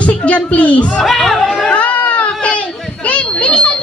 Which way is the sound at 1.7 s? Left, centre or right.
Left.